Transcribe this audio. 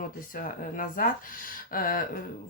Вернутися назад.